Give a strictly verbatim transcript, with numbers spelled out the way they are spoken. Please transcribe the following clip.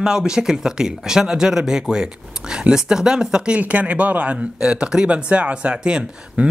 ما وبشكل ثقيل عشان اجرب هيك وهيك. الاستخدام الثقيل كان عبارة عن تقريبا ساعة ساعتين.